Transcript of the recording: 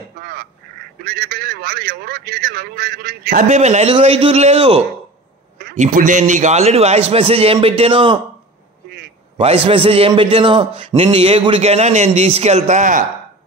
అబ్బాయి నలుగురు ఐదుగురు లేదు. ఇప్పుడు నేను నీకు already voice message ఏం పెట్టాను? నిన్ను ఏ గుడికైనా నేను తీసుకెళ్తా.